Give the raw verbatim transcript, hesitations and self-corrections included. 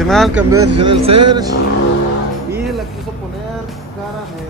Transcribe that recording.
Final cambió de decisión el Serge y la quiso poner cara.